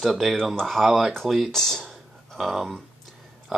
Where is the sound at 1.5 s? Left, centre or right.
Centre.